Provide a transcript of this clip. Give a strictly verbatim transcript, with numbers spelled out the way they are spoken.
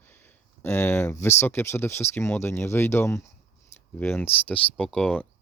E, Wysokie przede wszystkim młode nie wyjdą, więc też spoko.